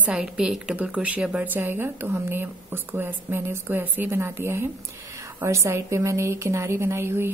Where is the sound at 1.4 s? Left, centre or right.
Right.